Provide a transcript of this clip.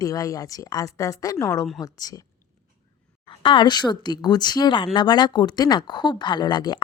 দেওয়াই আছে, আস্তে আস্তে নরম হচ্ছে। আর সত্যি গুছিয়ে রান্নাবাড়া করতে না খুব ভালো লাগে।